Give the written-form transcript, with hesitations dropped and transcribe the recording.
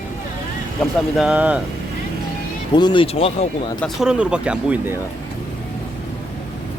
감사합니다. 보는 눈이 정확하구만. 딱 30으로밖에 안 보인대요.